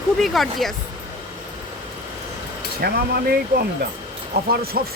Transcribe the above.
খুবই গর্জিয়াস। শ্যামা মানেই কম দাম, অফার সব।